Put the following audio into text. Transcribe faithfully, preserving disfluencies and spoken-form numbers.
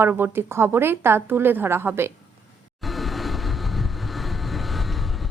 পরবর্তী খবরে তা তুলে ধরা হবে।